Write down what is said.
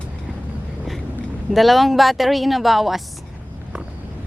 Dalawang battery na bawas.